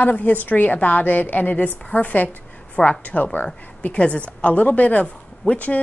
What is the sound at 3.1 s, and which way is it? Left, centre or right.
A woman's voice, left.